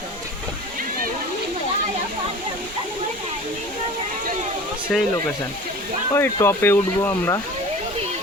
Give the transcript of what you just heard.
সেই লোকেশন, ওই টপে উঠবো আমরা।